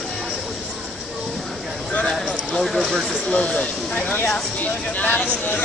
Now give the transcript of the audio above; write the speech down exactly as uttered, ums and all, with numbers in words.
Logo versus logo. Yeah, logo, battle.